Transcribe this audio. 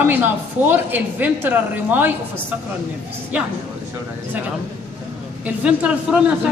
Foramina for ال ventral rami of ال sacral nerves، يعني إذا كده ال ventral foramina بتاع.